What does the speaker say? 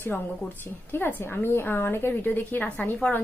অঙ্ক করছি, ঠিক আছে? আমি অনেকের ভিডিও দেখি, সানি ফর।